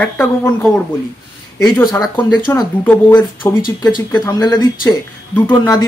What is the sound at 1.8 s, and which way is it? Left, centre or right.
Speech, centre.